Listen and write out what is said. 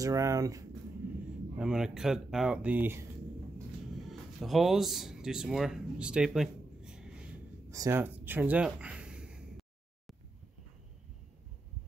Around. I'm going to cut out the holes, do some more stapling, see how it turns out.